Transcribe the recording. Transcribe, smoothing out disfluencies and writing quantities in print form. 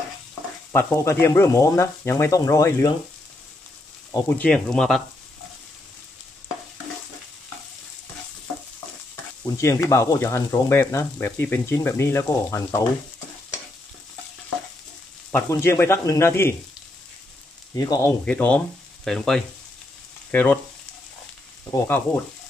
ผัดพอกระเทียมเริ่มหอมนะยังไม่ต้องรอให้เหลือง เอากุนเชียงลงมาผัด กุนเชียงพี่บ่าวก็จะหั่นสองแบบนะแบบที่เป็นชิ้นแบบนี้แล้วก็หั่นเตา ผัดกุนเชียงไปสัก1 นาที นี้ก็เอาเห็ดหอมใส่ลงไป แครอท แล้วก็ข้าวโพด